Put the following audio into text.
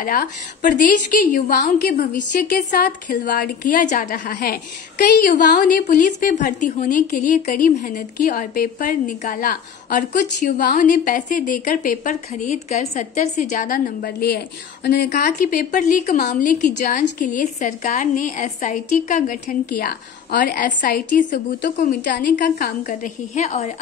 प्रदेश के युवाओं के भविष्य के साथ खिलवाड़ किया जा रहा है। कई युवाओं ने पुलिस में भर्ती होने के लिए कड़ी मेहनत की और पेपर निकाला और कुछ युवाओं ने पैसे देकर पेपर खरीद कर 70 से ज्यादा नंबर लिए। उन्होंने कहा कि पेपर लीक मामले की जांच के लिए सरकार ने एसआईटी का गठन किया और एसआईटी सबूतों को मिटाने का काम कर रही है और।